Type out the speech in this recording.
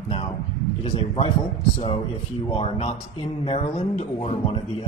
Now, it is a rifle, so if you are not in Maryland or one of the